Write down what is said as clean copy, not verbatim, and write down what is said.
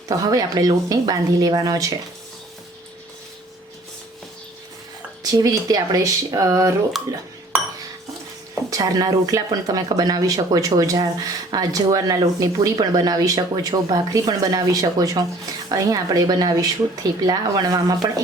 તો હવે આપણે લોટને બાંધી લેવાનો છે. જેવી રીતે આપણે જારના રોટલા પણ તમે બનાવી શકો છો, જુવારના લોટની પૂરી પણ બનાવી શકો છો, ભાખરી પણ બનાવી શકો છો. અહીંયા આપણે બનાવીશું થેપલા. વણવામાં પણ.